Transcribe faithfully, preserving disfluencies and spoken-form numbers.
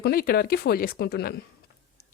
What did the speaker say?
ఇక్కడ వరకు ఫోల్డ్ చేసుకుంటున్నాను.